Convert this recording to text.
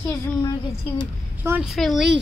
Kids America TV. She wants release.